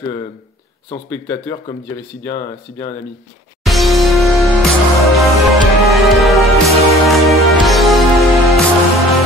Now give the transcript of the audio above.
Sans spectateur, comme dirait si bien un ami.